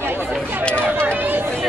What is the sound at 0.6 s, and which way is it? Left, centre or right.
Speech, left.